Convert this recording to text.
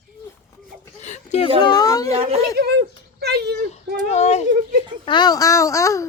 เจ็บท้อง เอา เอา เอา